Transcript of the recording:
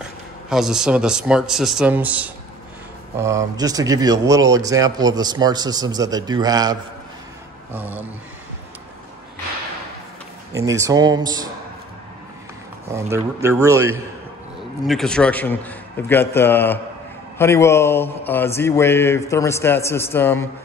Houses some of the smart systems. Just to give you a little example of the smart systems that they do have in these homes. They're really new construction. They've got the Honeywell Z-Wave thermostat system.